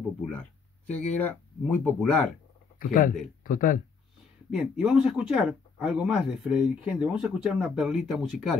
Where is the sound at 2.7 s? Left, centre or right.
Left.